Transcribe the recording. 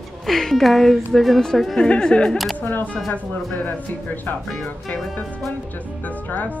Guys, they're going to start crying soon. This one also has a little bit of that see-through top. Are you okay with this one? Just this dress?